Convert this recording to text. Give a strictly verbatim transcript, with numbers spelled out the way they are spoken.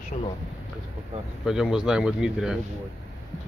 Что надо? Сейчас пока Пойдем узнаем у Дмитрия. Пробовать.